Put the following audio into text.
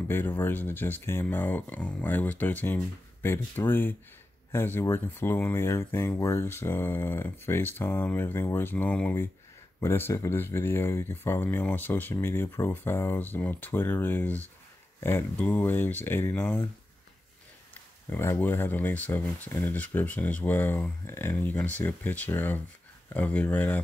Beta version that just came out, iOS 13 beta 3 has it working fluently. Everything works, FaceTime, everything works normally. But that's it for this video. You can follow me on my social media profiles. My Twitter is at BlueWaves89. I will have the links of it in the description as well, and you're going to see a picture of it right.